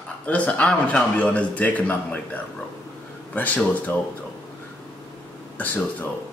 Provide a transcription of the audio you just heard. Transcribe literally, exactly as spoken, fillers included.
Listen, I ain't trying to be on this dick or nothing like that, bro. But that shit was dope, though. That shit was dope.